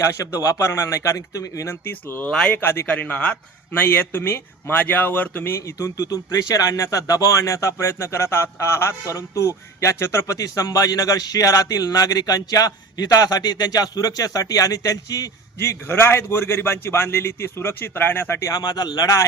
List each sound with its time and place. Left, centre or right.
0.1 s a man's voice: left
1.8 s a man's voice: left
2.2 s speech: centre
2.6 s a man's voice: left
2.8 s a man's voice: centre
5.8 s a man's voice: left
18.3 s a man's voice: left